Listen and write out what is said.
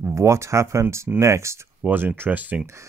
What happened next was interesting.